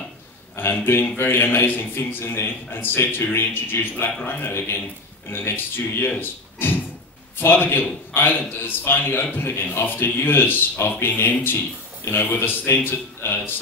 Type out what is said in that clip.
And doing very amazing things in there, and set to reintroduce black rhino again in the next 2 years. Fothergill Island is finally open again after years of being empty, you know, with a stunted